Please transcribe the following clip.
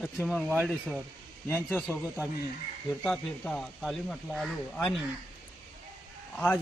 Laxman Warde sir यांच्यासोबत आम्ही फिरता फिरता कालीमठला आलो आणि आज.